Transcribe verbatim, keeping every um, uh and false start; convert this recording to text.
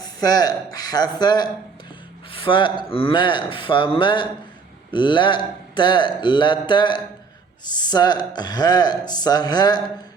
ச ஹச, ஃப ம ஃபம, ல த லத, ச ஹ சஹ.